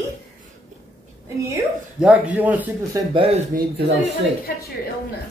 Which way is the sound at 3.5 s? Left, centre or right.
Right.